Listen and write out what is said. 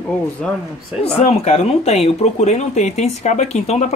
Ou Zamo, sei lá. Zamo, cara, não tem. Eu procurei, não tem. Tem esse cabo aqui, então dá pra